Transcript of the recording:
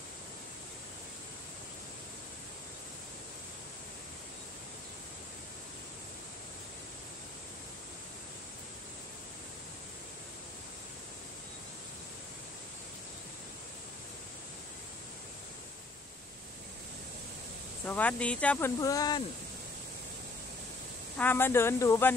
สวัสดีจ้าเพื่อนๆ พามาเดินดูบรร